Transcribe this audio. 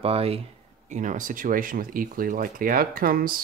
By, you know, a situation with equally likely outcomes.